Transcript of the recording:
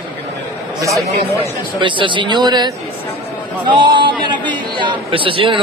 Questo signore. No, meraviglia! Questo signore.